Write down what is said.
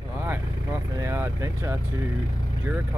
Alright, we're off on our adventure to Durikai.